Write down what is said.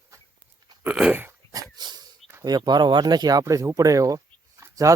તો એક ભારો વાઢ નાખી, આપણે જ ઉપડે એવો.